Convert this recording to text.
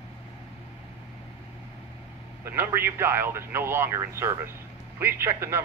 The number you've dialed is no longer in service. Please check the number.